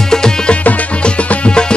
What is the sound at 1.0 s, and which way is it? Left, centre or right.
Music, left.